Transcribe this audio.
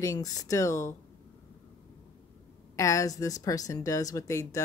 Still as this person does what they